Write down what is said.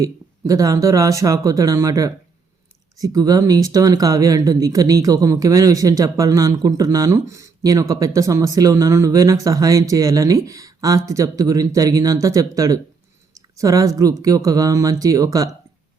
ఇంకా దాంతో రాజ్ షాక్ అవుతాడనమాట. సిగ్గుగా మీ ఇష్టం అని కావ్య అంటుంది. ఇంకా నీకు ఒక ముఖ్యమైన విషయం చెప్పాలని అనుకుంటున్నాను. నేను ఒక పెద్ద సమస్యలో ఉన్నాను, నువ్వే నాకు సహాయం చేయాలని ఆస్తి జప్తు గురించి జరిగిందంతా చెప్తాడు. స్వరాజ్ గ్రూప్కి ఒక మంచి ఒక